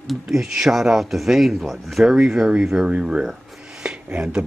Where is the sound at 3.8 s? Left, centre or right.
Centre.